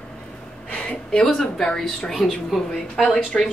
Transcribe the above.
It was a very strange movie. I like strange